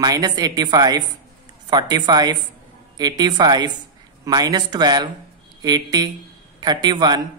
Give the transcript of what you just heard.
-85, 45, 85, -12, 80, 31।